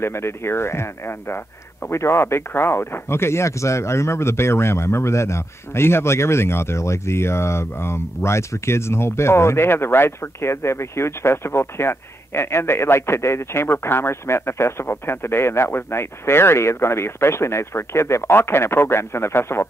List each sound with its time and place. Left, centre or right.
0.0 s speech: left